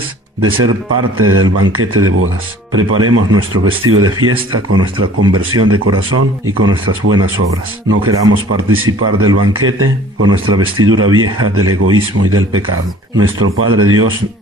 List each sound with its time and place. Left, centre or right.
0.4 s speech: right